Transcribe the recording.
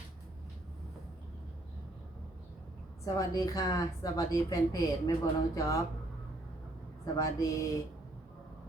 สวัสดีค่ะ สวัสดีแฟนเพจแม่บัวน้องจ๊อบ สวัสดี